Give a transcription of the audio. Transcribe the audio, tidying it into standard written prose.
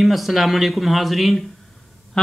अस्सलाम वालेकुम हाज़रीन।